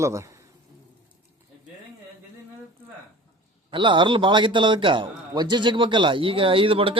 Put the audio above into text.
ಅದ. ಅಲ್ಲ, ಅರ್ಲ್ ಭಾಳ ಆಗಿತ್ತಲ್ಲ, ಅದಕ್ಕೆ ವಜ್ಜೆ ಜಗ್ಬೇಕಲ್ಲ. ಈಗ ಐದು ಬಡ್ಕ.